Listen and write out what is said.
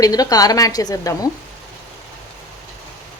ఇందులో కారం యాడ్ చేసేద్దాము.